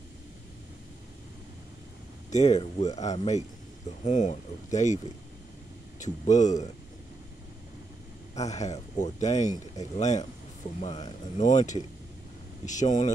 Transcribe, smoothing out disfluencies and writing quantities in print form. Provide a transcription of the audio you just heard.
There will I make the horn of David to bud. I have ordained a lamp for mine anointed. He's showing